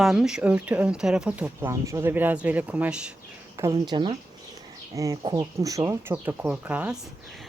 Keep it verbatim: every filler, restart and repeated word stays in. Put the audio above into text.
Toplanmış, örtü ön tarafa toplanmış. O da biraz böyle kumaş kalıncana e, korkmuş o. Çok da korkağız.